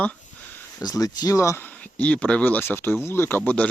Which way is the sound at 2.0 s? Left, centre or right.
Left.